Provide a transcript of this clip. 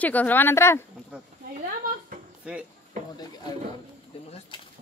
Chicos, ¿lo van a entrar? ¿Me ayudamos? Sí. Quitemos esto.